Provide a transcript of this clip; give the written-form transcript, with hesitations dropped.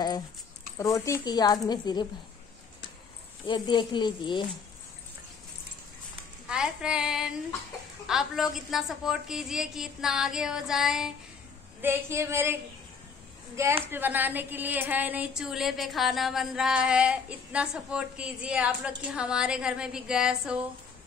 है रोटी की याद में सिर्फ। ये देख लीजिए। हाय फ्रेंड, आप लोग इतना सपोर्ट कीजिए कि इतना आगे हो जाएं। देखिए मेरे गैस पे बनाने के लिए है नहीं, चूल्हे पे खाना बन रहा है। इतना सपोर्ट कीजिए आप लोग कि हमारे घर में भी गैस हो।